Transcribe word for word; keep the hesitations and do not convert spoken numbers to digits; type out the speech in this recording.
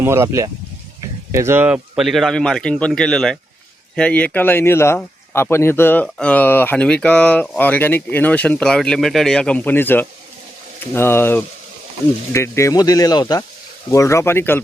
समोर आपल्या ह्याचं पलीकडे आम्ही मार्किंग पण केलेलं आहे. ह्या एका लाईनीला आपण इथं अ, हनविका organic innovation private limited या कंपनीचं अ, डे डेमो दिलेला होता, गोल्ड्रॉप आणि कल्प.